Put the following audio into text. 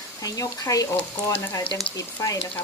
ให้ยกไข่ออกก่อนนะคะ จั่งปิดไฟนะคะ